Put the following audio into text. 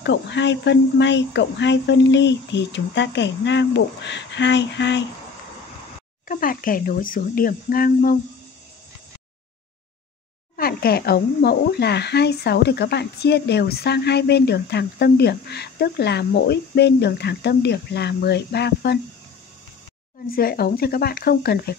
Cộng 2 phân may cộng 2 phân ly thì chúng ta kẻ ngang bụng 22. Các bạn kẻ nối xuống điểm ngang mông. Các bạn kẻ ống mẫu là 26 thì các bạn chia đều sang hai bên đường thẳng tâm điểm, tức là mỗi bên đường thẳng tâm điểm là 13 phân. Phần dưới ống thì các bạn không cần phải